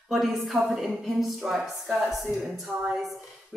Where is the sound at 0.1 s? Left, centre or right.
Centre.